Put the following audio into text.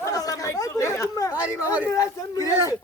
আরে বাবা রে। কিরে?